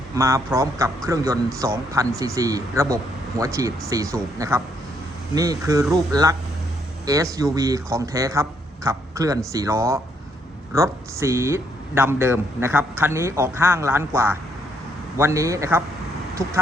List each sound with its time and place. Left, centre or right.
0.1 s a man's voice: centre
7.0 s a man's voice: centre